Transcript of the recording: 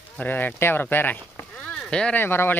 ஒரு எட்டே பேரன் பரவாயில்ல.